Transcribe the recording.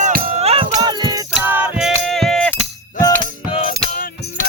বলি তারে ধন্য ধন্য।